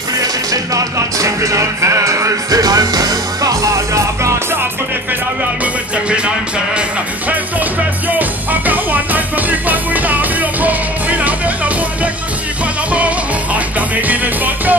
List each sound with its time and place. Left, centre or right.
0.2 s music: right
2.6 s music: right
6.0 s music: centre
8.1 s music: right
13.7 s music: right